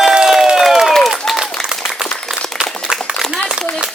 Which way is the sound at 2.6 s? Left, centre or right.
Centre.